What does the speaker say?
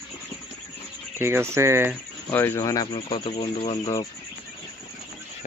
ঠিক আছে, ওই যখন আপনার কত বন্ধু বান্ধব।